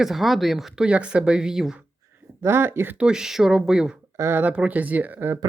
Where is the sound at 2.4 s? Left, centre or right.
Right.